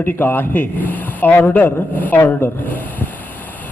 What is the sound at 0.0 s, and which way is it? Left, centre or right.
A man's voice, left.